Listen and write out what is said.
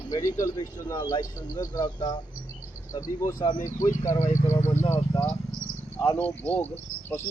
Medical વેસ્ટના licence ન ધરાવતા તબીબો સામે કોઈ જ કાર્યવાહી કરવામાં ન આવતા આનો ભોગ પશુ.